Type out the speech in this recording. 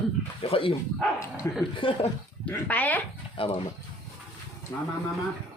เดี๋ยวเขาอิ่ม ไปนะ เอามามา มามามามา